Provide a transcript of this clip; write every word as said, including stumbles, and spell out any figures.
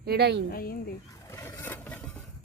ఏడయింది. అయ్యింది.